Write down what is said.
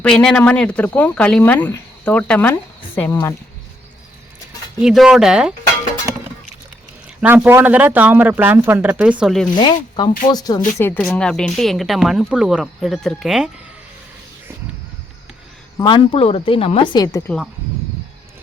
இப்போ என்னென்ன மண் எடுத்திருக்கோம்? களிமண், தோட்டமண், செம்மண். இதோட நான் போன தடவை தாமரை பிளான் பண்ணுறப்பே சொல்லியிருந்தேன், கம்போஸ்ட் வந்து சேர்த்துக்கோங்க அப்படின்ட்டு. என்கிட்ட மண்புழு உரம் எடுத்திருக்கேன். மண்புழு உரத்தை நம்ம சேர்த்துக்கலாம்.